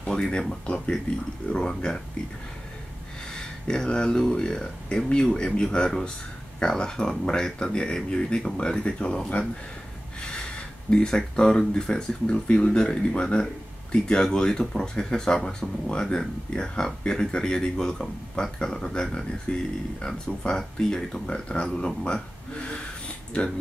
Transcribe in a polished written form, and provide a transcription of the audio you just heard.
Poline sama klub ya di ruang ganti. Ya lalu ya MU harus kalah lawan Brighton ya. MU ini kembali kecolongan di sektor defensive midfielder, di mana 3 gol itu prosesnya sama semua dan ya hampir terjadi gol keempat kalau tendangannya si Ansu Fati ya itu nggak terlalu lemah. Dan